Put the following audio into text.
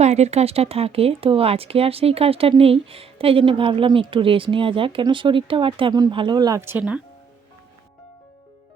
বাইরের কাজটা থাকে, তো আজকে আর সেই কাজটা নেই, তাই জন্য ভাবলাম একটু রেস্ট নেওয়া যাক, কেন শরীরটাও আর তেমন ভালোও লাগছে না।